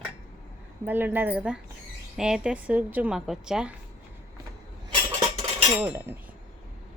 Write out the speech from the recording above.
భలే ఉండదు కదా. నేనైతే సూక్ జుమ్మాకు వచ్చా, చూడండి.